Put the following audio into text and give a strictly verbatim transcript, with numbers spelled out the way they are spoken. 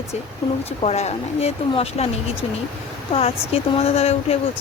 কোনো কিছু করা হয় না, যেহেতু মশলা নেই, কিছু নেই। তো আজকে তোমাদের দাদা উঠে বলছে।